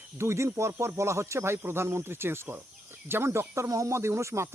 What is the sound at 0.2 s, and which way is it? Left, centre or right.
Speech, right.